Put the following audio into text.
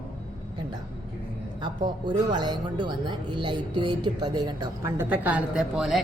കണ്ടോ? അപ്പോൾ ഒരു വളയം കൊണ്ട് വന്ന് ഈ ലൈറ്റ് വെയിറ്റ് പതി കണ്ടോ, പണ്ടത്തെ കാലത്തെ പോലെ.